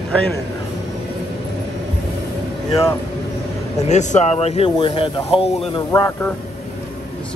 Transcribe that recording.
Painted. Yeah. And this side right here where it had the hole in the rocker, you see